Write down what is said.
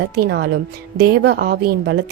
பலத்தினாலும் தேவ ஆவியின்.